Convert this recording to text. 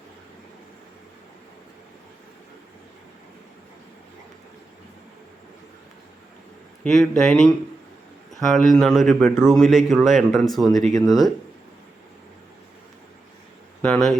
ഈ ഡൈനിങ് ഹാളിൽ നിന്നാണ് ഒരു ബെഡ്റൂമിലേക്കുള്ള എൻട്രൻസ് വന്നിരിക്കുന്നത്. ഇതാണ്.